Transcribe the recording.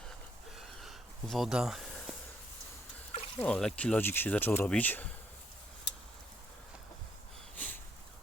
Woda. O, lekki lodzik się zaczął robić.